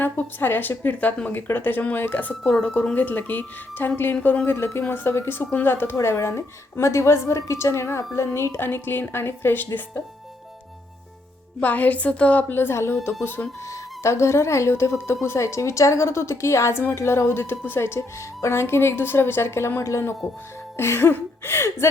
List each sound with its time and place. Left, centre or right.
0.0 s a woman's voice: left
11.6 s speech: left
14.0 s a woman's voice: left